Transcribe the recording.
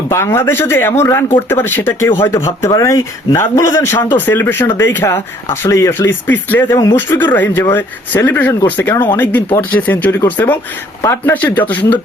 বাংলাদেশও যে এমন রান করতে পারে সেটা কেউ হয়তো ভাবতে পারে নাই। নাজমুল হোসেন শান্ত সেলিব্রেশনটা দেখা আসলে আসলে স্পিচলেস, এবং মুশফিকুর রহিম যেভাবে সেলিব্রেশন করছে, কেননা অনেকদিন পর সে সেঞ্চুরি করছে এবং পার্টনারশিপ যত সুন্দর।